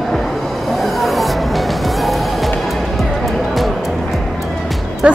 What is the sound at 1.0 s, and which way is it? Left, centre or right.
Music, centre.